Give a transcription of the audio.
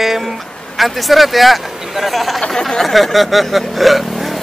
Tim anti seret ya.